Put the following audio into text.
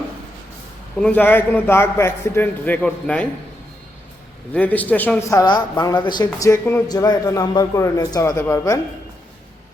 কোনো জায়গায় কোনো দাগ বা অ্যাক্সিডেন্ট রেকর্ড নাই। রেজিস্ট্রেশন ছাড়া বাংলাদেশের যে কোনো জেলায় এটা নাম্বার করে নিয়ে চালাতে পারবেন।